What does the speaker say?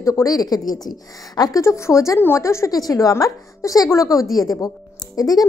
করেই রেখে দিয়েছি। আর কিছু ফ্রোজেন মটরশুঁটি ছিল আমার, তো সেগুলোকেও দিয়ে দেবো। এদিকে।